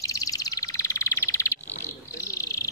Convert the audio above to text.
(no speech)